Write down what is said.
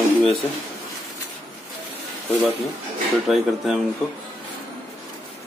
की वजह से, कोई बात नहीं, फिर ट्राई करते हैं हम इनको।